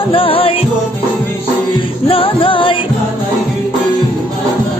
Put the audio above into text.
Nanay, Nanay.